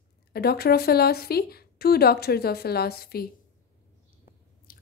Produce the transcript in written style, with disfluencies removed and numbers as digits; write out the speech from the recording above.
A doctor of philosophy, two doctors of philosophy.